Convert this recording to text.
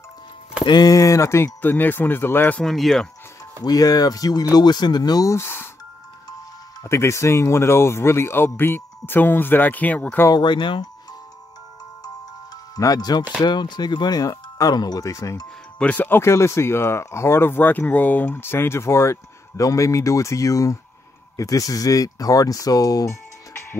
And I think the next one is the last one. Yeah, we have Huey Lewis in the News. I think they sing one of those really upbeat tunes that I can't recall right now. Not Jump Shout, Take a Bunny. I don't know what they sing. But it's okay, let's see. Heart of Rock and Roll, Change of Heart, Don't Make Me Do It to You, If This Is It, Heart and Soul,